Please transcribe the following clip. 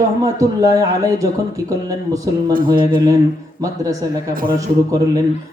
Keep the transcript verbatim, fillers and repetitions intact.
রহমাতুল্লাহ আলাই যখন কি করলেন, মুসলমান হয়ে গেলেন, মাদ্রাসায় লেখাপড়া শুরু করলেন।